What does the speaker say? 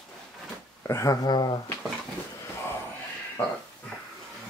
Alright.